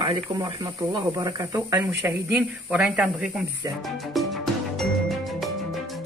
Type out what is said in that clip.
عليكم ورحمة الله وبركاته المشاهدين، وراني تنبغيكم بزاف.